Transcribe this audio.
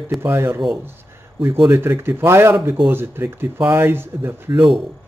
Rectifier rolls. We call it rectifier because it rectifies the flow.